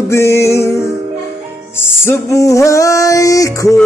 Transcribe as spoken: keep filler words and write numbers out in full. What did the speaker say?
Sa buhay ko.